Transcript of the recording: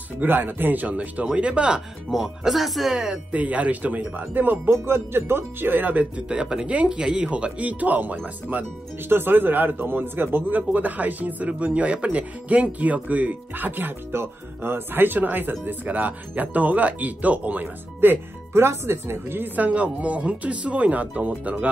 ぐらいのテンションの人もいれば、もう、あざっすってやる人もいれば、でも僕はじゃあどっちを選べって言ったら、やっぱね、元気がいい方がいいとは思います。まあ、人それぞれあると思うんですけど、僕がここで配信する分には、やっぱりね、元気よく、ハキハキと、最初の挨拶ですから、やった方がいいと思います。で、プラスですね、藤井さんがもう本当にすごいなと思ったのが、